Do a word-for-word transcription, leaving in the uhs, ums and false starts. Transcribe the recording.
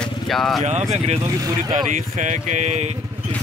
क्या यहाँ पे अंग्रेज़ों की पूरी तारीख है कि।